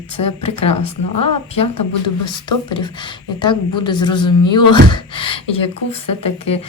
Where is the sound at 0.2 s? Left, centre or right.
Centre.